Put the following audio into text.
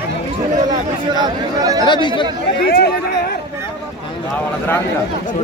अरे बीच में।